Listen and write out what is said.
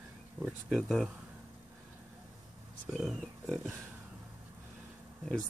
Works good though. So there's